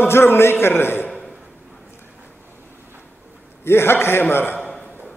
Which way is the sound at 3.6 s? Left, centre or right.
Left.